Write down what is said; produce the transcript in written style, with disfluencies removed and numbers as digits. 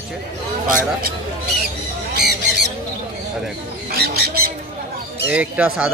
পায়রা। দেখো একটা সাদা।